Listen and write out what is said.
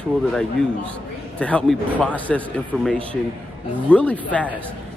Tool that I use to help me process information really fast.